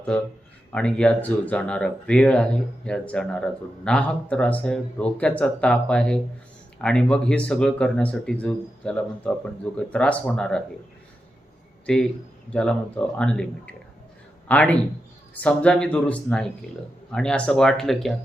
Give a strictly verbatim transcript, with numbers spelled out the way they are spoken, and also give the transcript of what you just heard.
आणि यात जो जाणारा वेळ आहे, यात जाणारा जो नाहक त्रास आहे, डोक्याचा ताप आहे आणि मग हे सगळं करण्यासाठी जो ज्याला म्हणतो आपण जो काही त्रास होणार आहे ते ज्याला म्हणतो अनलिमिटेड. आणि समजा मी दुरुस्त नाही केलं आणि असं वाटलं की.